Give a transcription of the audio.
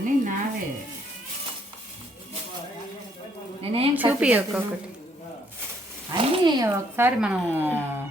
అన్నీ నావే. నేనేం చూపి ఒక్కొక్కటి. అన్నీ ఒకసారి మనం.